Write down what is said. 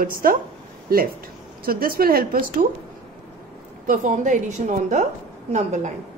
The left. So this will help us to perform the addition on the number line.